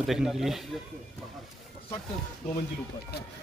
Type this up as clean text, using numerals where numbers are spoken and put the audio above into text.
देखने के लिए। दो मंजिल ऊपर।